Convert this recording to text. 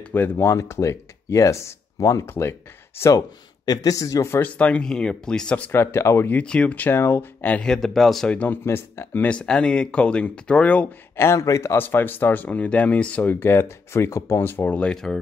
With one click. Yes, one click. So if this is your first time here, please subscribe to our YouTube channel and hit the bell so you don't miss any coding tutorial, and rate us 5 stars on Udemy so you get free coupons for later.